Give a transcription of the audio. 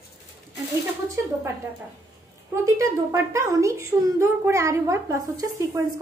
এটা হচ্ছে দোপাট্টাটা। প্রতিটা দোপাট্টা অনেক সুন্দর করে আরি ওয়ার্ক প্লাস হচ্ছে সিকোয়েন্স।